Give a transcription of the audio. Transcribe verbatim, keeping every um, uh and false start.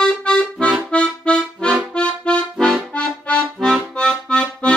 (no speech)